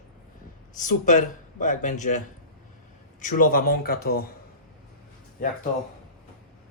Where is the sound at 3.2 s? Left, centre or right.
Left.